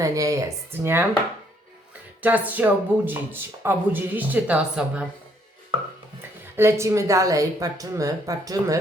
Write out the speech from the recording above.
Jest, nie? Czas się obudzić. Obudziliście tę osobę. Lecimy dalej, patrzymy, patrzymy.